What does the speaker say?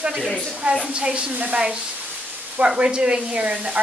Going to give us a presentation about what we're doing here in the